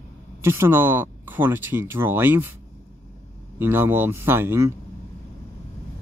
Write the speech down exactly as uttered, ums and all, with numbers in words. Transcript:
Just on our quality drive, you know what I'm saying.